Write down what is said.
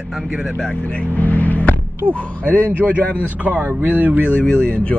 I'm giving it back today. Whew. I did enjoy driving this car. I really, really, really enjoyed.